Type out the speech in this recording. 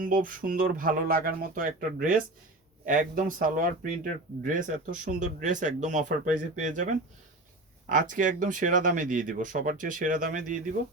সুন্দর ভালো লাগার মতো একটা ড্রেস, একদম সালোয়ার প্রিন্টের ড্রেস, এত সুন্দর ড্রেস একদম অফার প্রাইসে পেয়ে যাবেন। আজকে একদম সেরা দামে দিয়ে দিব, সবার চেয়ে সেরা দামে দিয়ে দিব।